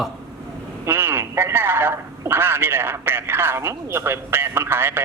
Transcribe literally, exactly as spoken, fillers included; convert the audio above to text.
อืม แปดห้าเหรอ ห้านี่แหละแปดห้าอย่าไปแปดมันหายไป